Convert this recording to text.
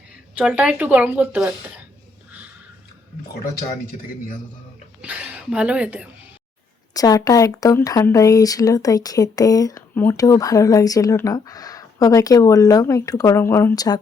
জলটা একটু গরম করতে পারতে। কটা চা নিচে থেকে নিয়ে আসো তাহলে। ভালো খেতে। চাটা একদম ঠান্ডা হয়ে গেছিলো, তাই খেতে মোটেও ভালো লাগছিল না। বাবাকে বললাম একটু গরম গরম চা।